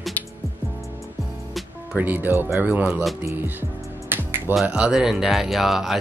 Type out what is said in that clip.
Pretty dope. Everyone loved these. But other than that, y'all, I